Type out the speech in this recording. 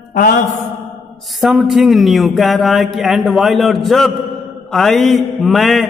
Of something new, कह रहा है कि एंड वाइल और जब आई मैं।